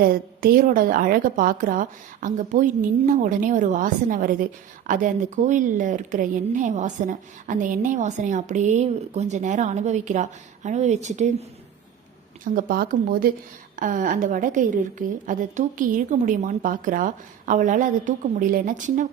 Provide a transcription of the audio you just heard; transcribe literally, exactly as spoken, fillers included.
தேரோட அழகை பார்க்குறா. அங்கே போய் நின்ன உடனே ஒரு வாசனை வருது. அது அந்த கோயிலில் இருக்கிற எண்ணெய் வாசனை. அந்த எண்ணெய் வாசனையை அப்படியே கொஞ்ச நேரம் அனுபவிக்கிறா. அனுபவிச்சுட்டு அங்கே பார்க்கும்போது அந்த வடகயிறு இருக்குது. அதை தூக்கி இழுக்க முடியுமான்னு பார்க்குறா. அவளால் அதை தூக்க முடியல. ஏன்னா சின்ன.